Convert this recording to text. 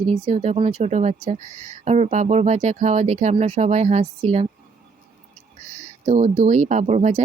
জিনিস, যেহেতু এখনও ছোটো বাচ্চা। আর ওর পাঁপড় ভাজা খাওয়া দেখে আমরা সবাই হাসছিলাম। তো দই পাঁপড় ভাজা।